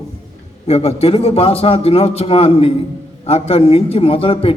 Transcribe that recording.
ఈ యొక్క తెలుగు భాషా దినోత్సవాన్ని అక్కడి నుంచి మొదలుపెట్టి.